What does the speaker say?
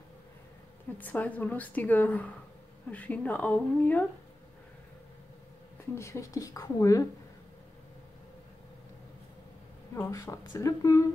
Die hat zwei so lustige verschiedene Augen hier. Finde ich richtig cool. Ja, schwarze Lippen.